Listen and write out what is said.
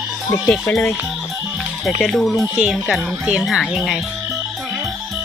เด็กๆไปเลย เดี๋ยวจะดูลุงเจนกันลุงเจนหายังไง